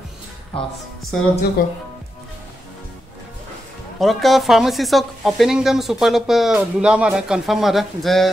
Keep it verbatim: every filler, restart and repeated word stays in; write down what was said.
Ah sir ko Orokka pharmacy sok opening dem super lop lula mara confirm mara je।